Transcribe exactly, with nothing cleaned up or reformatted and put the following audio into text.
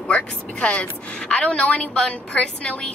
Works, because I don't know anyone personally.